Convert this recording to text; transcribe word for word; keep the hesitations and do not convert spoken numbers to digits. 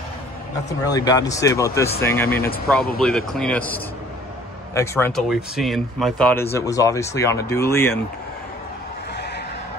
Nothing really bad to say about this thing. I mean, it's probably the cleanest ex-rental we've seen. My thought is it was obviously on a dually and